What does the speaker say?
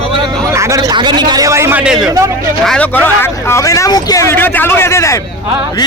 આગળની કાર્યવાહી માટે છે. હા, તો કરો. અમે ના મૂકીએ, વિડીયો ચાલુ રહેશે સાહેબ.